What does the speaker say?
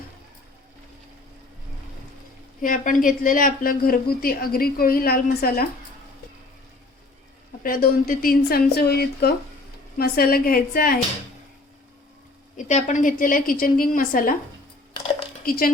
हे आपण घेतलेलं आहे आपला घरगुती आगरी कोळी लाल मसाला. आपल्याला 2 ते 3 चमचे होईल इतकं मसाला घ्यायचा आहे. इथे आपण घेतलेला आहे किचन किंग मसाला. किचन.